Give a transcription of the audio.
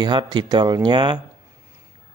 Lihat detailnya.